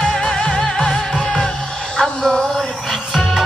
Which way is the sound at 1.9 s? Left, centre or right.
Centre.